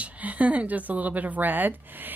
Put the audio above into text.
Just a little bit of red.